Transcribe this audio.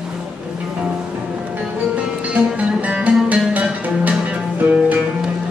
(no speech)